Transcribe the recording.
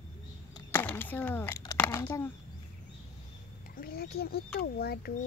Yuk masuk keranjang. Ambil lagi yang itu. Waduh.